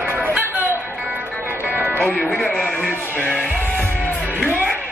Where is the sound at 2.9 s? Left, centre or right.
Left.